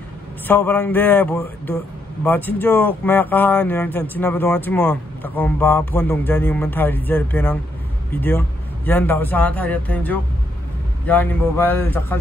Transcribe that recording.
Saobarangde bachinjok maiakaha inerang chanchinaba dongachimo. Dakomba phone dongjani gimin tarija ripengrang video. Ian da·osa tariatengjok. Ia angni mobile jakkal.